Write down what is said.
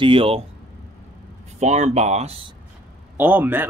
Steel, Farm Boss, all metal.